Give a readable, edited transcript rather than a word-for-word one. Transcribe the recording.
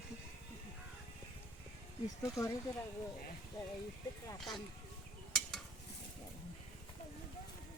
यस्तो गरेको र अब यस्तो।